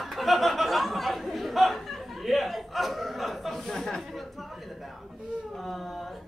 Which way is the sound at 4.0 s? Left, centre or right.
Centre.